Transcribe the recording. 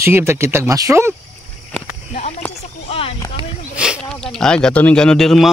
Sige, kitag mushroom. Naaman siya sa kuan. Kahoy man gud tanawa gani. Ay, gato ning ganoderma.